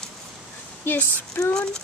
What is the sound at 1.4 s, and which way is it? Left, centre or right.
Speech, left.